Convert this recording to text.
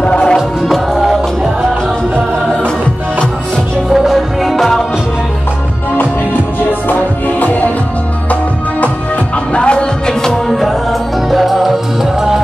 Love, love, love, love. I'm searching for that rebound chick, and you just might be it. I'm not looking for love, love, love.